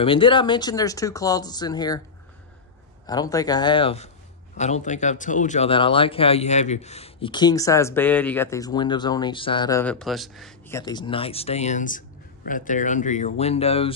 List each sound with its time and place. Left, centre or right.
0.0 s speech: centre
3.1 s speech: centre